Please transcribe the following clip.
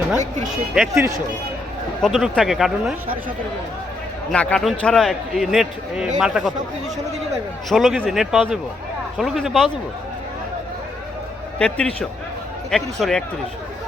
না? 3100। 3100। কতটুকু থাকে কার্টুনে? 17.5 কেজি। না, কার্টুন ছাড়া নেট মালটা কত? 16 কেজি পাইবেন। 16 কেজি নেট পাওয়া যাবো? 16 কেজি পাওয়া যাবো? 3300, সরি, 3100।